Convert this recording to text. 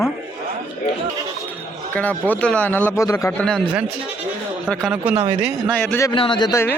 ఇక్కడ పోతుల నల్ల పోతుల కట్టనే ఉంది ఫ్రెండ్స్. సరే కనుక్కుందాం. ఇది నా ఎట్లా చెప్పినావు నా జత ఇవి?